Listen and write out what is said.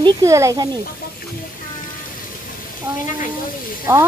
นี่คืออะไรคะนี่ เป็นอาหารเกาหลี อ๋อ